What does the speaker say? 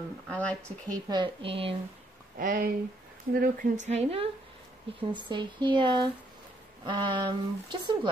I like to keep it in a little container. You can see here, just some